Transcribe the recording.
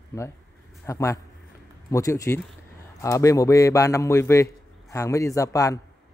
Đấy, Harman 1,9 triệu. BMB 350V, hàng made in Japan.